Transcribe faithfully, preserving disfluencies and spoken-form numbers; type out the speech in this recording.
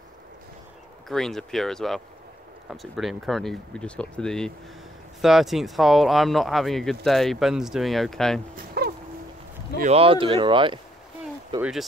Greens are pure as well. Absolutely brilliant. Currently, we just got to the thirteenth hole. I'm not having a good day. Ben's doing okay. You are doing all right. But we've just